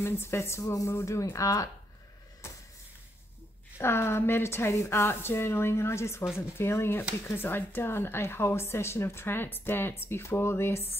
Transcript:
Women's Festival, and we were doing art, meditative art journaling, and I just wasn't feeling it because I'd done a whole session of trance dance before this.